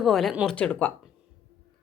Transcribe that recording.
ഇതുപോലെ മുറിച്ചെടുക്കുക.